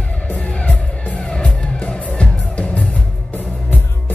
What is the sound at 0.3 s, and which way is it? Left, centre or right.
Music, left.